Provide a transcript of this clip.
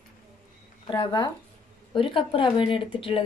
റവ 1 കപ്പ് റവയാണ് എടുത്തിട്ടുള്ളത്.